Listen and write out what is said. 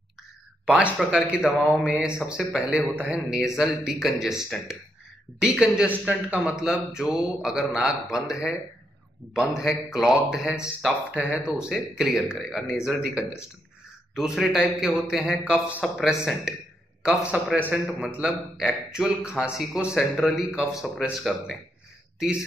5 प्रकार की दवाओं में सबसे पहले होता है nasal decongestant. Decongestant का मतलब जो अगर नाक बंद है, क्लॉग्ड है, स्टफ्ड है, तो उसे क्लियर करेगा नेजल डीकंजेस्टेंट। दूसरे टाइप के होते हैं कफ सप्रेसेंट। कफ सप्रेसेंट मतलब एक्चुअल खांसी को सेंट्रली कफ सप्रेस करते हैं। तीसरे